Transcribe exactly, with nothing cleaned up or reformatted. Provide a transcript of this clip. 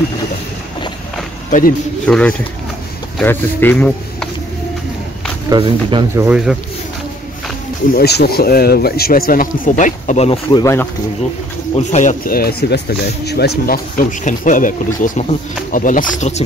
Bruder. Bei dem. So Leute, da ist das Demo. Da sind die ganzen Häuser. Und euch noch, äh, ich weiß, Weihnachten vorbei, aber noch frohe Weihnachten und so. Und feiert äh, Silvester geil. Ich weiß, man darf, glaube ich, kein Feuerwerk oder sowas machen, aber lasst es trotzdem.